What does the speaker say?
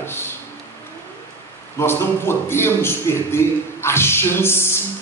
Nós não podemos perder a chance.